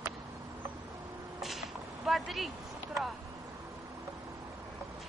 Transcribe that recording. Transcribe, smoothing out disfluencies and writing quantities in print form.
Бодрит с утра.